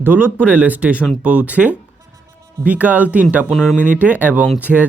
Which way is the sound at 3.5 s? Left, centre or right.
Centre.